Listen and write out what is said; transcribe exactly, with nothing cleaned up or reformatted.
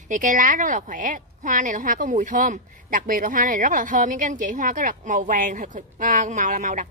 Thì cây lá rất là khỏe. Hoa này là hoa có mùi thơm, đặc biệt là hoa này rất là thơm nha các anh chị. Hoa có màu vàng thật, à, màu là màu đặc.